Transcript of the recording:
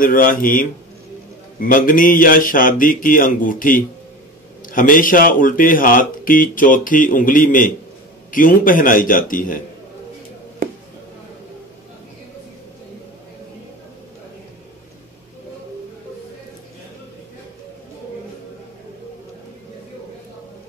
रहीम। मंगनी या शादी की अंगूठी हमेशा उल्टे हाथ की चौथी उंगली में क्यों पहनाई जाती है?